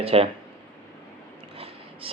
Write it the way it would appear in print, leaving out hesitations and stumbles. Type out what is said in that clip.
છે.